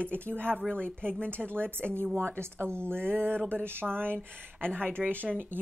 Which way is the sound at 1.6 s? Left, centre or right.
Right.